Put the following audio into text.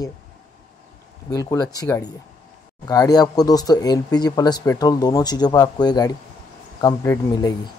है, बिल्कुल अच्छी गाड़ी है। गाड़ी आपको दोस्तों LPG plus petrol दोनों चीज़ों पर आपको ये गाड़ी कंप्लीट मिलेगी।